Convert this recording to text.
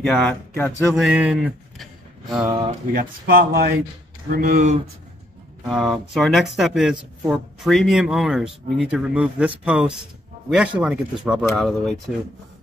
We got Godzillian. We got the spotlight removed. So our next step is for premium owners, we need to remove this post. We actually want to get this rubber out of the way too.